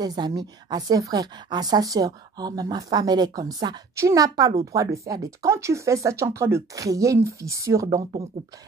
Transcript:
Amis, à ses frères, à sa soeur. Oh, mais ma femme, elle est comme ça. Tu n'as pas le droit de faire des... Quand tu fais ça, tu es en train de créer une fissure dans ton couple.